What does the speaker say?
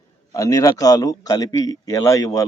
అన్ని రకాలు కలిపి ఎలా ఇవ్వాలి.